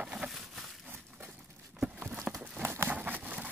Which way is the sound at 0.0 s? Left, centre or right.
Centre.